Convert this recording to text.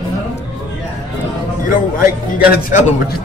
You don't like, you got to tell them what you